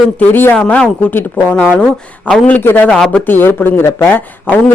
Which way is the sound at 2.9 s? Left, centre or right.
Centre.